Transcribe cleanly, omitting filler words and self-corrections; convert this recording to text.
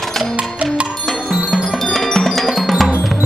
(no speech)